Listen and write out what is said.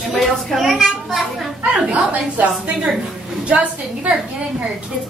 Anybody else coming? I don't think so. I think they're Justin, you better get in here. Kids.